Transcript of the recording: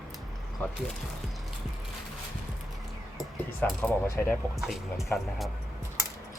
ขอเทียบ ที่สั่งเขาบอกว่าใช้ได้ปกติเหมือนกันนะครับ